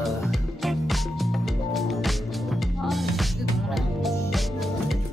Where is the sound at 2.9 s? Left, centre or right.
Centre.